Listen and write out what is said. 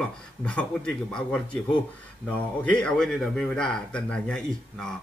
လီၤ. အိၣ်တ့ၢ်က့ၤဘၣ်ဂီၢ်တစဲးဖိ. Okay အဝဲန့ၣ်ဒီးမ့ၢ်ဝဲဒၣ်တနၤညါအံၤ